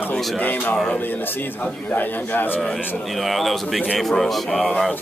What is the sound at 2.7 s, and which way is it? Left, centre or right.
Speech, centre.